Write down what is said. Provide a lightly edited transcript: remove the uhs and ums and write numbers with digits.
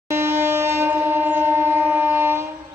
(no speech)